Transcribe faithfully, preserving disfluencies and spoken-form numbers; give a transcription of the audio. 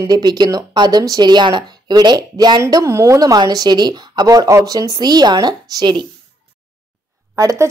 ബന്ധിപ്പിക്കുന്നു. അതും ശരിയാണ്. ഇവിടെ രണ്ടും മൂന്നുമാണ് ശരി. അപ്പോൾ ഓപ്ഷൻ സി ആണ് ശരി. അടുത്ത.